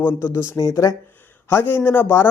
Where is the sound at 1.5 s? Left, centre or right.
Left.